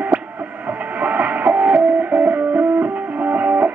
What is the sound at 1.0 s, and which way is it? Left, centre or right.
Music, right.